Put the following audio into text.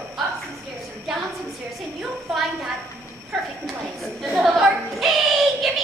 Up some stairs or down some stairs, and you'll find that perfect place. Or P, give me